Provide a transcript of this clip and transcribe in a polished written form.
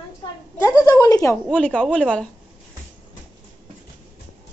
जा जा जा, वो लेके आओ, वो लेके आओ, वो ले वाला।